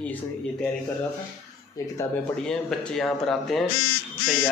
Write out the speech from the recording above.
ये तैयारी कर रहा था। ये किताबें पढ़ी हैं, बच्चे यहाँ पर आते हैं। तैयार।